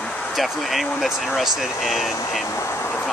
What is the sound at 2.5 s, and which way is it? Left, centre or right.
Speech, left.